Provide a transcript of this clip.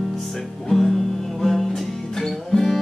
สักวันวันที่เธอ